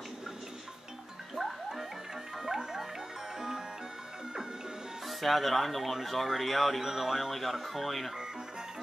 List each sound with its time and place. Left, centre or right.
1.3 s music: centre
5.0 s speech: centre